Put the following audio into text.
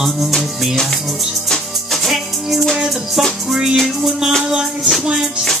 Let me out. Hey, where the fuck were you when my lights went?